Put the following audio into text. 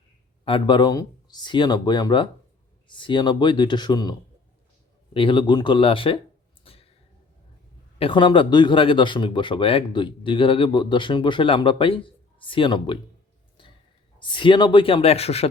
8 12 96, আমরা 96 দুইটা শূন্য, এই হলো গুণ করলে আসে। এখন আমরা দুই ঘর আগে দশমিক বসাবো, 1 2, দুই ঘর আগে দশমিক বসাইলে আমরা পাই 96। 96কে আমরা 100-র সাথে